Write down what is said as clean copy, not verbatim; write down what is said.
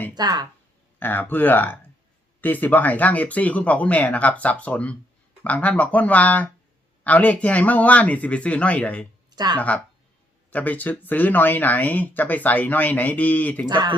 จ้า เพื่อที่สิบ่ให้ทาง FC คุณพ่อคุณแม่นะครับ สับสน บางท่านบอกคนว่า เอาเลขที่ให้มาเมื่อวานนี่สิไปซื้อน้อยใด จ้า นะครับ จะไปซื้อน้อยไหน จะไปใส่น้อยไหนดี ถึงจะ จ้า